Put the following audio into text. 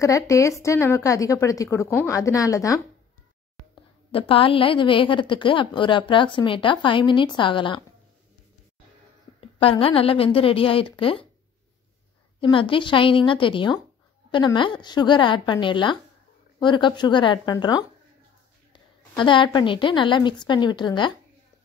Taste நமக்கு அதிகப்படுத்தி கொடுக்கும். அதனால தான் இந்த பாலில் இது வேகிறதுக்கு ஒரு அப்ராக்சிமேட்டாக 5 மினிட்ஸ் ஆகலாம். பாருங்கள், நல்லா வெந்து ரெடியாக இருக்குது. இது மாதிரி ஷைனிங்காக தெரியும். இப்போ நம்ம சுகர் ஆட் பண்ணிடலாம். 1 cup sugar add பண்ணுறோம். அதை ஆட் பண்ணிவிட்டு நல்லா மிக்ஸ் பண்ணி விட்டுருங்க.